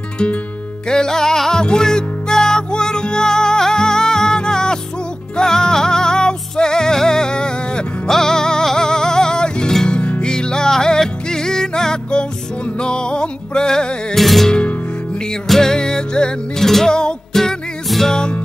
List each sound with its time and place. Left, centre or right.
0.8 s music: centre
14.1 s music: centre
14.5 s music: left
15.4 s music: centre
16.6 s music: centre
16.9 s music: centre
17.4 s music: centre